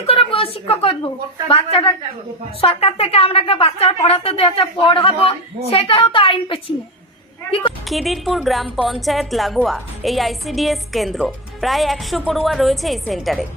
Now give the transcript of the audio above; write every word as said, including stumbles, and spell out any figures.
করে শিক্ষক করবো বাচ্চাটা? সরকার থেকে আমরা বাচ্চা পড়াতে দিয়েছে, পড়াবো, সেটাও তো আইন পেছি না। কি? খিদিরপুর গ্রাম পঞ্চায়েত লাগোয়া এই আইসিডিএস কেন্দ্র। প্রায় একশো পড়ুয়া রয়েছে এই সেন্টারে।